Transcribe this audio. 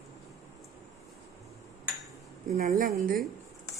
இது நல்லா வந்து.